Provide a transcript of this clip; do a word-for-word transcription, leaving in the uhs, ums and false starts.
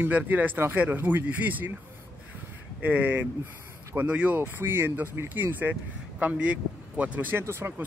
Invertir al extranjero es muy difícil. Eh, cuando yo fui en dos mil quince, cambié cuatrocientos francos.